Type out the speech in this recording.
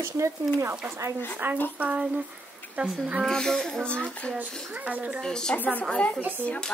Geschnitten, mir auch was Eigenes eingefallen lassen habe und jetzt alles zusammen aufgeklebt.